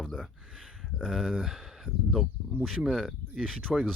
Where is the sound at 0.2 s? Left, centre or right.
Centre.